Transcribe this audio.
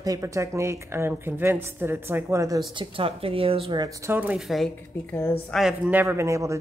Paper Teknique. I'm convinced that it's like one of those TikTok videos where it's totally fake because I have never been able to